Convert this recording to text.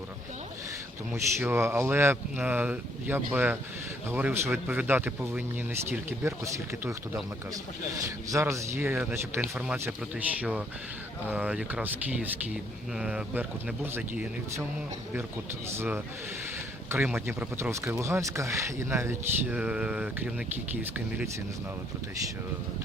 Тому що, але я би говорив, що відповідати повинні не стільки Беркут, скільки той, хто дав наказ. Зараз є, начебто, інформація про те, що якраз київський Беркут не був задіяний в цьому. Беркут з Крима, Дніпропетровська і Луганська, і навіть керівники Київської міліції не знали про те, що